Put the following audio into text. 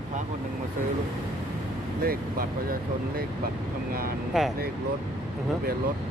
ค้าคนหนึ่งมาซื้อ เลขบัตรประชาชนเลขบัตรทำงานเลขรถทะเบียนรถ